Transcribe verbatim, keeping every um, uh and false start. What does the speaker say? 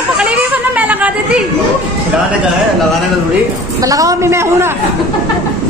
पकड़ी भी वरना मैं लगा देती। लगाने का है, लगाने का थोड़ी। लगाओ अभी मैं हूँ ना।